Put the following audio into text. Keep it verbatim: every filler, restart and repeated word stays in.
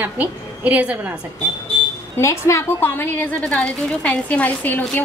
अपनी इरेजर बना सकते हैं। नेक्स्ट मैं आपको कॉमन इरेजर बता देती हूँ जो फैंसी हमारी सेल होती है।